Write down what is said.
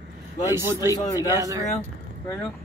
They sleep together. Right now?